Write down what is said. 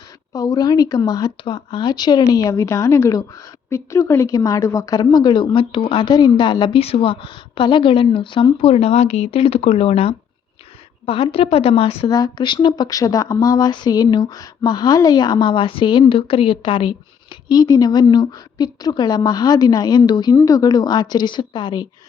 ಪೌರಾಣಿಕ ಮಹತ್ವ, ಆಚರಣೆಯ ವಿಧಾನಗಳು, ಪಿತೃಗಳಿಗೆ ಮಾಡುವ ಕರ್ಮಗಳು ಮತ್ತು ಅದರಿಂದ ಲಭಿಸುವ ಫಲಗಳನ್ನು ಸಂಪೂರ್ಣವಾಗಿ ತಿಳಿದುಕೊಳ್ಳೋಣ. ಭಾದ್ರಪದ ಮಾಸದ ಕೃಷ್ಣ ಪಕ್ಷದ ಅಮಾವಾಸ್ಯೆಯನ್ನು ಮಹಾಲಯ ಅಮಾವಾಸ್ಯೆ ಎಂದು ಕರೆಯುತ್ತಾರೆ. ಈ ದಿನವನ್ನು ಪಿತೃಗಳ ಮಹಾದಿನ ಎಂದು ಹಿಂದೂಗಳು ಆಚರಿಸುತ್ತಾರೆ.